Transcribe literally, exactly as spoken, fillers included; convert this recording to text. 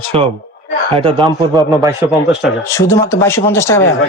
সব। এটা দাম পড়বে আপনার বাইশশো পঞ্চাশ টাকা। শুধুমাত্র বাইশশো পঞ্চাশ টাকা ভাইয়া।